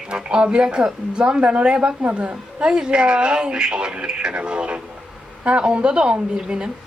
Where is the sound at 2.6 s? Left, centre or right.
Right.